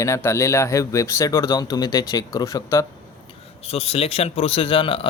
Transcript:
देण्यात आलेलं आहे. वेबसाईटवर जाऊन तुम्ही ते चेक करू शकतात. So selection procedure.